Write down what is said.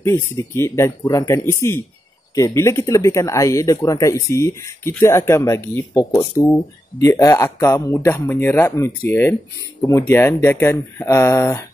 Lebih sedikit dan kurangkan isi. Okey, bila kita lebihkan air dan kurangkan isi, kita akan bagi pokok tu dia akar mudah menyerap nutrien. Kemudian dia akan